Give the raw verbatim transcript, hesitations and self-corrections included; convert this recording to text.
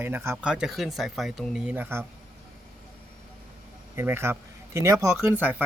นะครับเขาจะขึ้นสายไฟตรงนี้นะครับ เห็นไหมครับ ทีนี้พอขึ้นสายไฟ